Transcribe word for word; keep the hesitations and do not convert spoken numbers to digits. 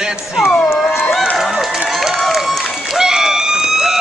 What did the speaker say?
Nancy.